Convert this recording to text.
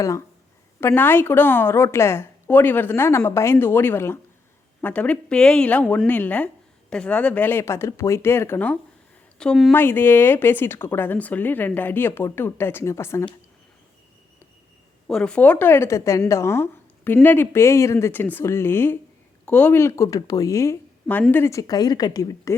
இப்போ நாய் கூட ரோட்டில் ஓடி வருதுன்னா நம்ம பயந்து ஓடி வரலாம். மற்றபடி பேயெல்லாம் ஒன்றும் இல்லை. பேசாத வேலையை பார்த்துட்டு போயிட்டே இருக்கணும். சும்மா இதையே பேசிகிட்டு இருக்கக்கூடாதுன்னு சொல்லி 2 அடியை போட்டு விட்டாச்சுங்க பசங்களை. ஒரு ஃபோட்டோ எடுத்த தெண்டம் பின்னாடி பேய் இருந்துச்சுன்னு சொல்லி கோவிலுக்கு கூப்பிட்டுட்டு போய் மந்திரிச்சு கயிறு கட்டி விட்டு.